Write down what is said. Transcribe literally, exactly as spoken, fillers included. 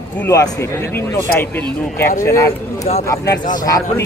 গুলো আছে, বিভিন্ন টাইপের লুক, অ্যাকশন। আর আপনার সাত।